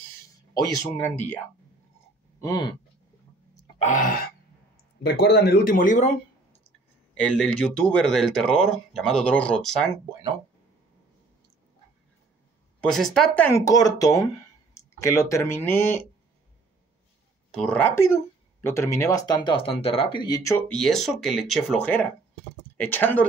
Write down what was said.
Hoy es un gran día. ¿Recuerdan el último libro? El del youtuber del terror llamado Dross Rotzank. Bueno, pues está tan corto que lo terminé rápido. Lo terminé bastante, bastante rápido. Y eso que le eché flojera. Echándole